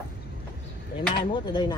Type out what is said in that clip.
Để mai mốt ở đây.